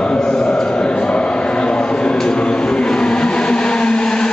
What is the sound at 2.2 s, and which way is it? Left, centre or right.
Vehicle, left.